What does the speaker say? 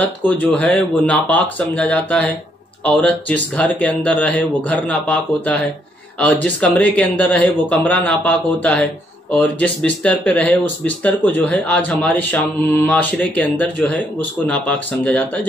औरत को जो है वो नापाक समझा जाता है। औरत जिस घर के अंदर रहे वो घर नापाक होता है, और जिस कमरे के अंदर रहे वो कमरा नापाक होता है, और जिस बिस्तर पे रहे उस बिस्तर को जो है आज हमारे माशरे के अंदर जो है उसको नापाक समझा जाता है।